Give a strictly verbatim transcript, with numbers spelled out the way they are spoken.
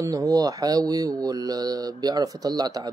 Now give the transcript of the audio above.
ان هو حاوي ولا بيعرف يطلع تعابير.